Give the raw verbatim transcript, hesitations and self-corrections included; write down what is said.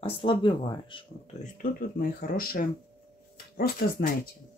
Ослабеваешь. Вот, то есть тут вот, мои хорошие, просто знайте.